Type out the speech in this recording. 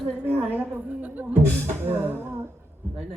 ไม่หายครับหลวงพี่ เออ ไหน